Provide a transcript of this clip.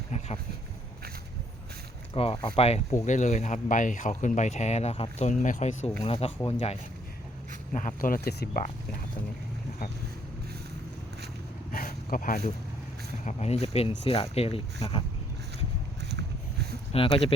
นะครับ ก็เอาไปปลูกได้เลยนะครับ ใบเขาขึ้นใบแท้แล้วครับ ต้นไม่ค่อยสูงแล้วก็โคนใหญ่ นะครับต้นละ70 บาทนะครับตัวนี้นะครับ ก็พาดู นะครับ อันนี้จะเป็นศิลาเอริกนะครับ อันนั้นก็จะเป็น